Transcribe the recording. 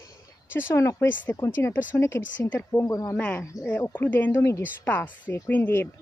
Ci sono queste continue persone che si interpongono a me, occludendomi gli spazi, quindi.